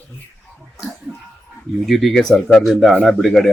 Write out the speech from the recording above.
UGDಗೆ ಸರ್ಕಾರದಿಂದ ಹಣ ಬಿಡುಗಡೆ.